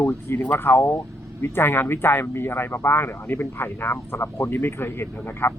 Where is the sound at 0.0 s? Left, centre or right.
Left.